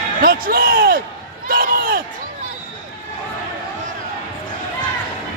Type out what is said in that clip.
Now drive! Double it!